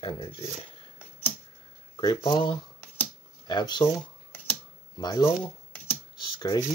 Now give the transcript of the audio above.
Energy. Great Ball, Absol, Milo, Scraggy.